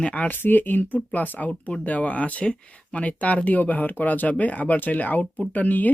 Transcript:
RCA input plus output দেওয়া আছে, মানে তার দিয়েও ব্যবহার করা যাবে, আবার চাইলে আউটপুটটা নিয়ে।